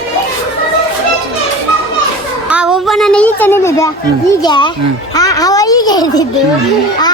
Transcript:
ಆ ಒಬ್ಬನನ್ನು ಈಚೆ ನಿಲ್ಲಿದ ಹೀಗೆ, ಅವ ಹೀಗೆ ಇದ್ದಿದ್ದು.